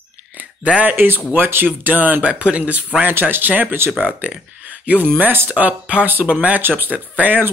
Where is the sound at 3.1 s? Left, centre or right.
Right.